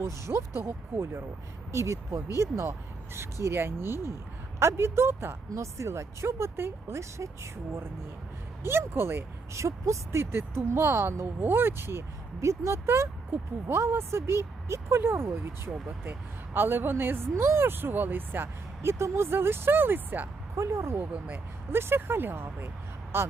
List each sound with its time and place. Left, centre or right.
0.0 s speech: right
5.5 s speech: right
9.5 s speech: right
20.6 s speech: right